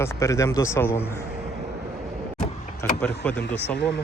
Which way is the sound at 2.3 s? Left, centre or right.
Centre.